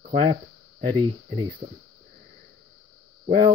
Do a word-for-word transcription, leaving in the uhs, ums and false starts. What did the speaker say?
Clapp, Eddy, and Eastham. Well,